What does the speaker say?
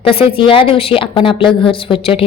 तसेच या दिवशी आपण आपलं घर स्वच्छ.